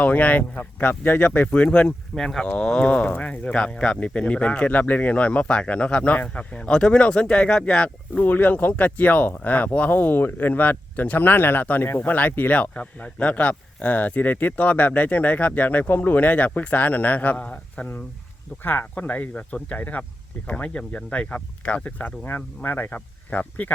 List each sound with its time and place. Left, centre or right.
0.0 s speech: left
8.2 s speech: left